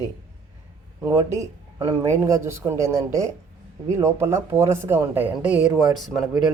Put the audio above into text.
ఇంకోటి మనం మెయిన్గా చూసుకుంటే ఏంటంటే ఇవి లోపల పోరస్గా ఉంటాయి, అంటే ఎయిర్ వాయిడ్స్ మనకు వీడియో.